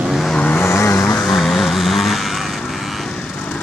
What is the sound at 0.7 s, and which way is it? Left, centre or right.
Vehicle, left.